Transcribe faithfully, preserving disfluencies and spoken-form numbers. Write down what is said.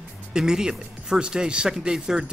Immediately. First day, second day, third day.